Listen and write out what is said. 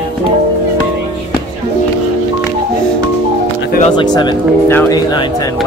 I think that was like 7. Now 8, 9, 10.